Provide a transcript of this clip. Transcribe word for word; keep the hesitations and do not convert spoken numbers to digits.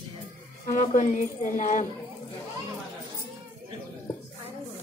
నమ్మకం.